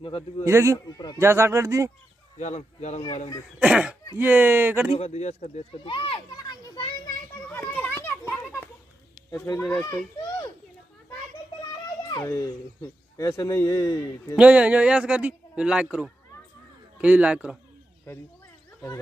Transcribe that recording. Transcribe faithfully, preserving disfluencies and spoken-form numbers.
ये देखिए जा स्टार्ट कर दी। जालंग जालंग वालंग देखो। ये कर दी। कर दी, कर दी, कर दी। ऐसे कर, ऐसे कर। अरे ऐसे नहीं है। यो यो यो ऐसे कर दी। लाइक करो, के लाइक करो। कर।